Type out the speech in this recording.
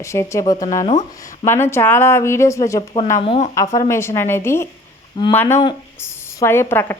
Share చేయబోతున్నాను. మనం చాలా వీడియోస్లో చెప్పుకున్నాము, అఫర్మేషన్ అనేది మనం స్వయ ప్రకటన.